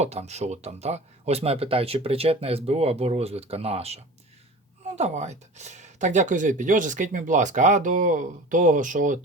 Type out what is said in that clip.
Там, що там, так? Ось мене питають, чи причетна СБУ або розвідка наша. Ну, давайте. Так, дякую за відповідь. Отже, скажіть мені, будь ласка, а до того, що от